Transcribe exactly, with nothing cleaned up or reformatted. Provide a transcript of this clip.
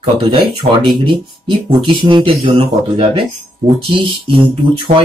কত যায়? ছ ডিগ্রি। এই পঁচিশ মিনিটের জন্য কত যাবে? পঁচিশ ইন্টু ছয়।